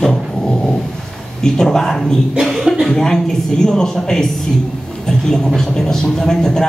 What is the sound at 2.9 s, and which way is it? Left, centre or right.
Speech, centre.